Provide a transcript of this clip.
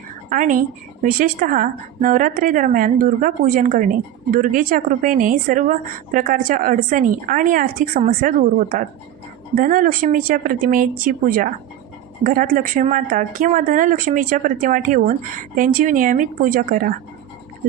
आणि विशेषतः नवरात्रीदरम्यान दुर्गापूजन करणे. दुर्गेच्या कृपेने सर्व प्रकारच्या अडचणी आणि आर्थिक समस्या दूर होतात. धनलक्ष्मीच्या प्रतिमेची पूजा. घरात लक्ष्मी माता किंवा धनलक्ष्मीच्या प्रतिमा ठेवून त्यांची नियमित पूजा करा.